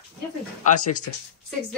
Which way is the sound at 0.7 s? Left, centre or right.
Left.